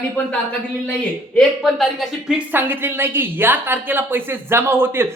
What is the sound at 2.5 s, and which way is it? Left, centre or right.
A woman's voice, right.